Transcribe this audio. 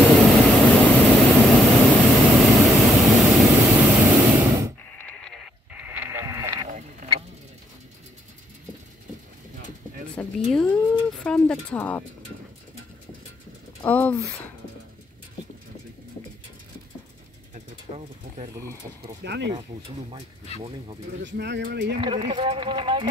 It's a view from the top of Antwerp Tower, Hot Air Balloon Oscar Oscar Bravo Zulu Mike. Good morning, how do you?